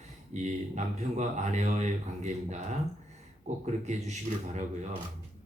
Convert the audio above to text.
이 남편과 아내와의 관계입니다. 꼭 그렇게 해주시길 바라고요.